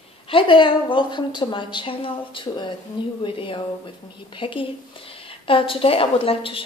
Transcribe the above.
Hi there, welcome to my channel, to a new video with me, Peggy. Today I would like to